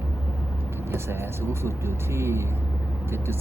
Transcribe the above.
กระแสสูงสุดอยู่ที่